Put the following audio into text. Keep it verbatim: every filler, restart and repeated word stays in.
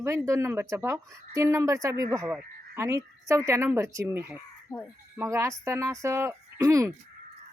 बहीण, दोन नंबरचा भाऊ, तीन नंबरचा बी भाऊ आहे आणि चौथ्या नंबरची मी आहे. होय. मग असताना असं.